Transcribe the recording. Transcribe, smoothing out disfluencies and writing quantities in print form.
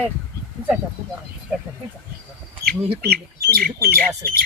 तिच्या पुढे, तिच्या मी हिकून, तुम्ही हिकून या असं.